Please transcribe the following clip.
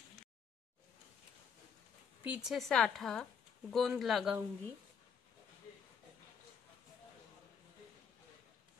पीछे से आठा गोंद लगाऊंगी।